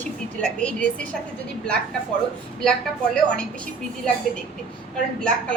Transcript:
Pretty লাগবে। এই ড্রেসের সাথে যদি ব্ল্যাকটা পরো, ব্ল্যাকটা পরলেও অনেক বেশি প্রিটি লাগবে দেখতে, কারণ ব্ল্যাক।